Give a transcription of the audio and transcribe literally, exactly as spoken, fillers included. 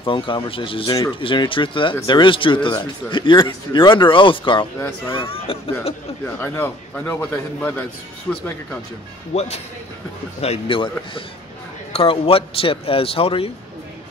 Phone conversations. Is there any, is there any truth to that? Yes, there is truth to that. Truth to that. You're you're under oath, Carl. Yes, I am. Yeah, yeah. I know. I know about that hidden money, that Swiss bank account, Jim. What? I knew it. Carl, what tip, as how old are you?